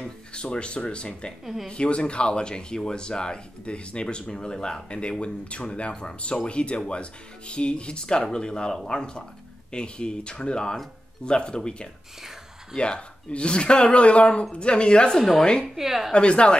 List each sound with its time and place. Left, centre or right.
0.0 s speech: left
1.4 s speech: centre
1.7 s speech: left
15.7 s a woman's voice: centre
16.1 s speech: left